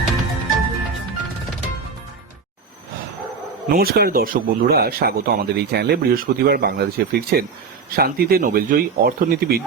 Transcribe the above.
নমস্কার দর্শক বন্ধুরা, স্বাগত আমাদের এই চ্যানেলে। বৃহস্পতিবার বাংলাদেশে ফিরছেন শান্তিতে নোবেলজয়ী অর্থনীতিবিদ।